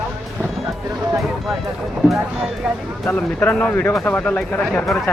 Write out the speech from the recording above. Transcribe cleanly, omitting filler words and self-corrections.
चला मित्रांनो, व्हिडिओ कसा वाटला लाईक करा, शेअर करा.